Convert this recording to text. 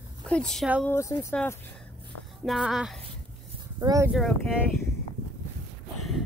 Could shovel some stuff. Nah, roads are okay.